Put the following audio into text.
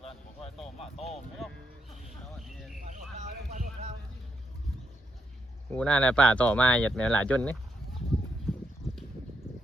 กูน่าเลยป่าต่อมาเหยียดแมวหลายจนนี่